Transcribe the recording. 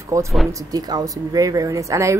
Difficult for me to take out, to be very, very honest. And I